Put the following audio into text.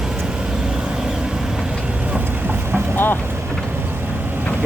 Ah.